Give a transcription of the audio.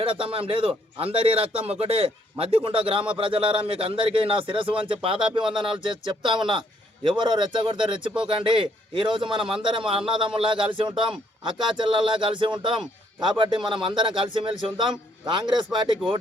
తేడాతమ్యం లేదు, అందరి రక్తం ఒకటే. మద్దికుంట గ్రామ ప్రజలారా, మీకు అందరికీ నా శిరస్సు వంచి పాదాభివందనాలు చేసి చెప్తా ఉన్నా, ఎవరో రెచ్చగొడితే రెచ్చిపోకండి. ఈరోజు మనం అందరం అన్నదమ్ముల్లా కలిసి ఉంటాం, అక్కా చెల్లెల్లా కలిసి ఉంటాం. కాబట్టి మనం అందరం కలిసిమెలిసి ఉందాం. కాంగ్రెస్ పార్టీకి.